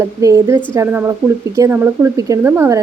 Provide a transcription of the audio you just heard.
വേദ് വെച്ചിട്ടാണ് നമ്മളെ കുളിപ്പിക്കുക. നമ്മൾ കുളിപ്പിക്കുന്നതും അവരെ.